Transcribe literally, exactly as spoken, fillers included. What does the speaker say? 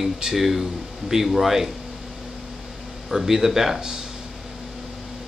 To be right or be the best.